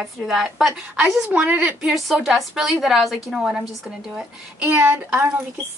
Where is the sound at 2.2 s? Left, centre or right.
Centre.